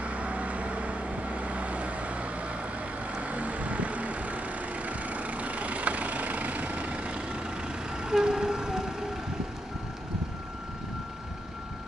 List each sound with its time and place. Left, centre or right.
0.0 s vehicle: right